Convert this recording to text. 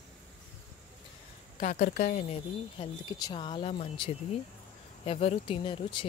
కాకరకాయ అనేది హెల్త్కి చాలా మంచిది. ఎవరు తినరు.